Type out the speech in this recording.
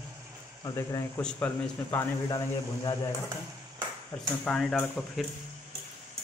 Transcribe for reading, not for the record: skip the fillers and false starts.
और देख रहे हैं कुछ पल में इसमें पानी भी डालेंगे, भुंजा जाएगा तो। और इसमें पानी डाल कर फिर।